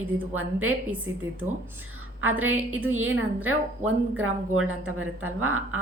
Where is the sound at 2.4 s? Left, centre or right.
Right.